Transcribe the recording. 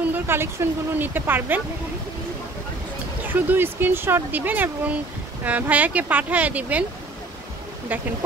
সুন্দর কালেকশনগুলো নিতে পারবেন। শুধু স্ক্রিনশট দিবেন এবং ভাইয়াকে পাঠায় দিবেন। দেখেন।